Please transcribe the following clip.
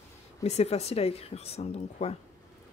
Mais c'est facile à écrire ça, donc ouais.